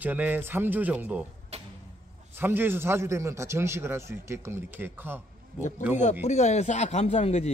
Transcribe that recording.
전에 3주 정도, 3주에서 4주 되면 다 정식을 할 수 있게끔 이렇게 커. 묘목이. 뿌리가 싹 감싸는 거지.